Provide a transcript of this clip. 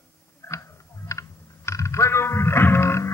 Bueno.